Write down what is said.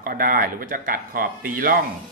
ก็ได้หรือว่าจะกัดขอบตีร่อง